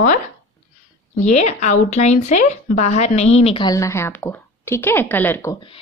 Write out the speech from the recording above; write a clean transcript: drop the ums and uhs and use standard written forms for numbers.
और ये आउटलाइन से बाहर नहीं निकालना है आपको, ठीक है, कलर को।